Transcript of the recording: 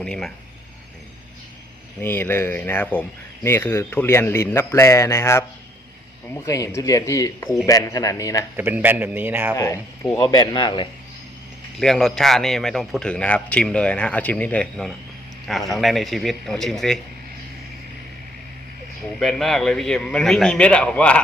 นี่มา นี่เลยนะครับผม นี่คือทุเรียนหลินลับแลนะครับ ผมไม่เคยเห็นทุเรียนที่ภูแบนขนาดนี้นะ จะเป็นแบนแบบนี้นะครับผม ใช่ภูเขาแบนมากเลย เรื่องรสชาตินี่ไม่ต้องพูดถึงนะครับ ชิมเลยนะฮะเอาชิมนี้เลยนนท์อ่ะครั้งแรกในชีวิตลองชิมสิ โหแบนมากเลยพี่เกมมันไม่มีเม็ดอะผมว่า